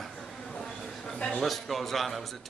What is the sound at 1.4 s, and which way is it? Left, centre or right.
Speech, centre.